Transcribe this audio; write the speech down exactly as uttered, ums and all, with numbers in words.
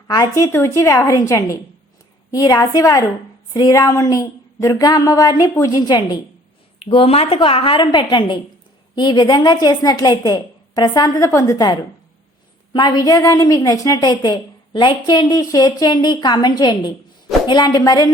ఆచితూచి వ్యవహరించండి. ఈ రాశివారు శ్రీరాముణ్ణి, దుర్గా అమ్మవారిని పూజించండి. గోమాతకు ఆహారం పెట్టండి. ఈ విధంగా చేసినట్లయితే ప్రశాంతత పొందుతారు. మా వీడియో కానీ మీకు నచ్చినట్టయితే లైక్ చేయండి, షేర్ చేయండి, కామెంట్ చేయండి. ఇలాంటి మరెన్నో.